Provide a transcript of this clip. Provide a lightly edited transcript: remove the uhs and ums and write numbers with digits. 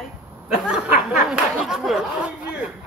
How are you?